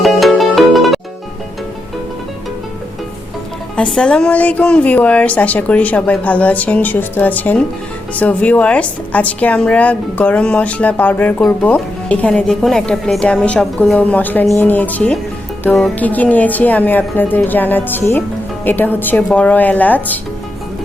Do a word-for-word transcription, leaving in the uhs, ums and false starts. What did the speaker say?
আসসালামু আলাইকুম ভিউয়ার্স, আশা করি সবাই ভালো আছেন, সুস্থ আছেন। সো ভিউয়ার্স, আজকে আমরা গরম মশলা পাউডার করব। এখানে দেখুন, একটা প্লেটে আমি সবগুলো মশলা নিয়ে নিয়েছি। তো কি কি নিয়েছি আমি আপনাদের জানাচ্ছি। এটা হচ্ছে বড় এলাচ।